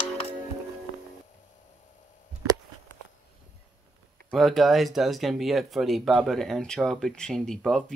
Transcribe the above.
Well guys, that's gonna be it for the Bobuilder intro between the both